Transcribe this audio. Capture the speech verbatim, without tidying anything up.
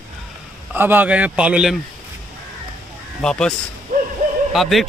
अब आ गए हैं पालोलेम वापस। आप देख।